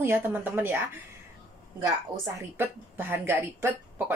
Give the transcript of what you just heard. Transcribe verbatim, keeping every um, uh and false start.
Ya teman-teman ya, nggak usah ribet, bahan nggak ribet, pokoknya.